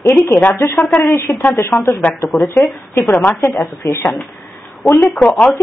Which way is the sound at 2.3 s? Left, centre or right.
Centre.